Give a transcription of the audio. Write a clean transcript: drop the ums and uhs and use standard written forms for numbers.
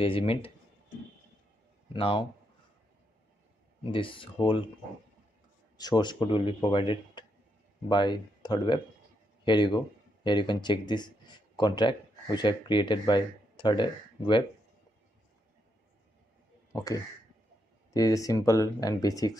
Lazy Mint. Now this whole source code will be provided by Thirdweb. Here you go. Here you can check this contract which I have created by Thirdweb. Okay, this is a simple and basic